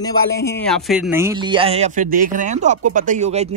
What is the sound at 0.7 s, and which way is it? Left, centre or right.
Speech, centre.